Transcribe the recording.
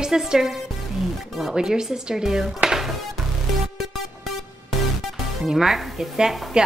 Sister. Think, what would your sister do? On your mark, get set, go.